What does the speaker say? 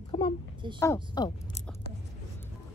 Come on. Oh, okay.